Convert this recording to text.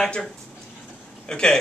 Factor? Okay.